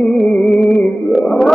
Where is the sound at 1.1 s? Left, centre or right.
Centre.